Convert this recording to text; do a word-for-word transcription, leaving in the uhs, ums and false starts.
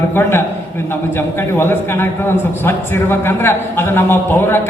ಮಾಡ್ಕೊಂಡ ನಮ್ಮ ಜಮಖಂಡಿ ಹೊಲಸ್ ಕಾಣಾಗ್ತದ, ಒಂದ್ ಸ್ವಲ್ಪ ಸ್ವಚ್ಛ ಇರ್ಬೇಕಂದ್ರ ಅದು ನಮ್ಮ ಪೌರ.